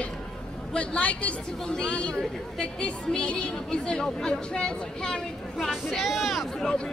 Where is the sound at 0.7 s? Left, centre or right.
Centre.